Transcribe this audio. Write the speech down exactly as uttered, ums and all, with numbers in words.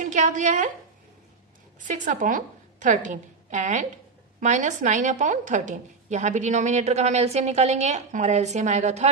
क्या दिया है six upon thirteen and minus nine upon thirteen. यहाँ भी डिनोमिनेटर का हम एलसीएम निकालेंगे, हमारा एलसीएम आएगा।